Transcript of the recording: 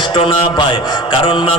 কষ্ট না পায়। কারণ।